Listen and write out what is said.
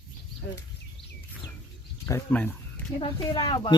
ไก่แมน มีผักชีลาวบ่